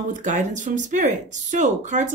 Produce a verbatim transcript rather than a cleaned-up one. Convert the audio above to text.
With guidance from spirit. So cards.